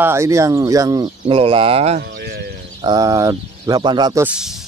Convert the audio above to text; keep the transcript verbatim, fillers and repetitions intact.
Ini yang yang ngelola. Oh iya iya. Uh, delapan ratus.